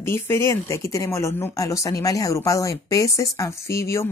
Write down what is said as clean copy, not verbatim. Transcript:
Diferente. Aquí tenemos a los animales agrupados en peces, anfibios,